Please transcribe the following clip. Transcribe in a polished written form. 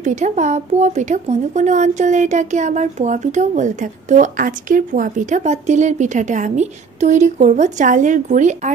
পিঠা বা পোয়া পিঠা, কোনো কোনো অঞ্চলে এটাকে আবার পোয়া পিঠাও বলে থাকে। তো আজকের পোয়া পিঠা বা তেলের পিঠাটা আমি তৈরি করব চালের গুঁড়ি আর